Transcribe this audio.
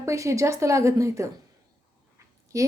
पैसे जास्त लागत नाहीत.